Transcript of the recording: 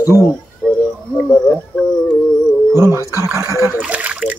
বড় মাছ, খাড়া, খাড়া, খাড়া, খাড়া।